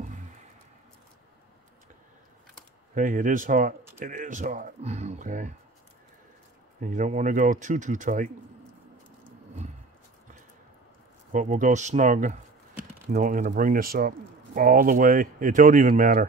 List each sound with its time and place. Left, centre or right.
2.9 s speech: right
6.8 s speech: right
11.3 s speech: right